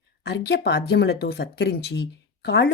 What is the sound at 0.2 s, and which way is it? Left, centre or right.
Speech, left.